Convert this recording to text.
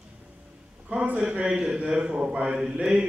Consecrated therefore by the lay